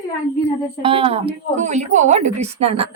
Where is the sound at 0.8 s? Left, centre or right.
Centre.